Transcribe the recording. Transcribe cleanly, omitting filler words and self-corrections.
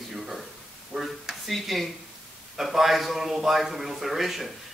You heard. We're seeking a bizonal, bicommunal federation.